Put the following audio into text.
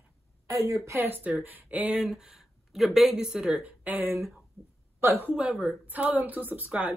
And your pastor and your babysitter and like whoever, tell them to subscribe.